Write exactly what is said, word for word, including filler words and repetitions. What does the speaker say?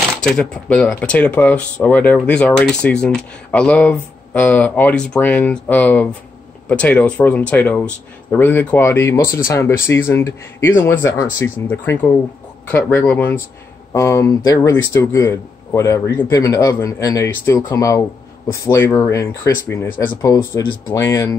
Potato, uh, potato puffs or whatever. These are already seasoned. I love uh, all these brands of potatoes, frozen potatoes. They're really good quality. Most of the time they're seasoned. Even the ones that aren't seasoned, the crinkle cut regular ones, um, they're really still good. Whatever. You can put them in the oven and they still come out with flavor and crispiness, as opposed to just bland.